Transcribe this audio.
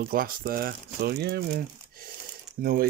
Glass there. So yeah, well, you know what.